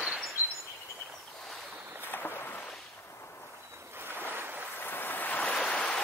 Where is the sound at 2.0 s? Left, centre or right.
Left.